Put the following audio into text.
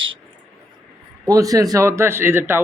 কোন সেন্সে হতাশ? এই যে।